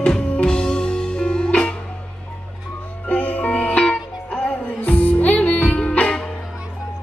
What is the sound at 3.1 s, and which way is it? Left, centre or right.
Music, left.